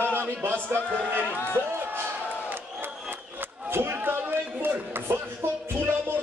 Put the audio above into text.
Բազկաթոռներին։ Ոչ։ Թույլ տալու ենք, որ վախկոտ թուլամորթ։